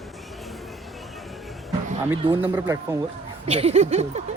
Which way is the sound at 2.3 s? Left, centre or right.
Centre.